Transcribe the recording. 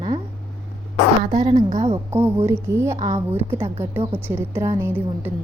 సాధారణంగా ఒక్కో ఊరికి ఆ ఊరికి తగ్గట్టు ఒక చరిత్ర అనేది ఉంటుంది.